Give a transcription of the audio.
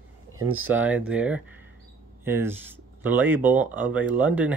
Inside there is the label of a London